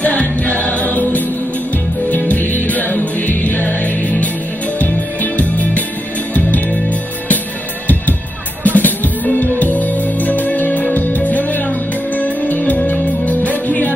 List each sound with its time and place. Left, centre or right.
0.0 s music: left
8.6 s music: left